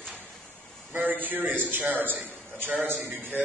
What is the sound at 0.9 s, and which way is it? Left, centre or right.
A man's voice, right.